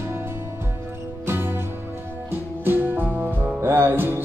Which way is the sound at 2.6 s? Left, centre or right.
Right.